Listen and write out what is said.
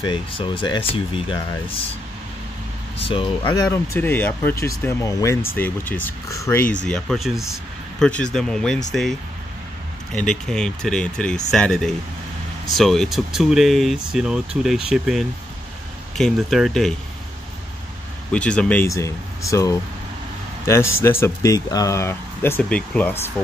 So it's a SUV, guys. So I got them today. I purchased them on Wednesday, which is crazy. I purchased them on Wednesday, and they came today, and today is Saturday. So it took 2 days, you know, 2 day shipping. Came the third day, which is amazing. So that's a big plus for